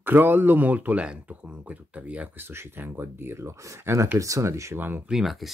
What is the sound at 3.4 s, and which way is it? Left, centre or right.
Speech, right.